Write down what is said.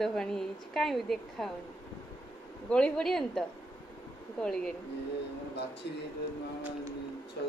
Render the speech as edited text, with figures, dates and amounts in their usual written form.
ପାଣି ହେଇଛି, କାହିଁ ଦେଖା ହଉନି। ଗଳି ପଡ଼ିବନି ତ? ଗଳିବନି। ବାଛୁରୀ।